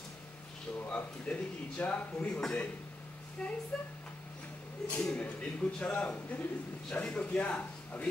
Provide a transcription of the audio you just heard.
तो आपकी डैडी की इच्छा पूरी हो जाएगी। कैसे? जी, मैं बिल्कुल चला हूँ। शादी तो किया अभी।